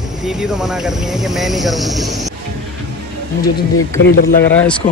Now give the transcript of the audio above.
दीदी तो मना कर रही है कि मैं नहीं करूँगी। मुझे तो देख कर ही डर लग रहा है इसको।